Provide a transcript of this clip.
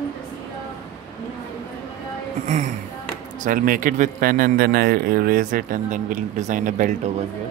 So I'll make it with pen and then I erase it, and then we'll design a belt over here.